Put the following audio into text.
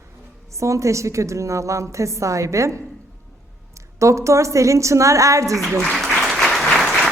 Son teşvik ödülünü alan tez sahibi Doktor Selin Çınar Erdüzgün.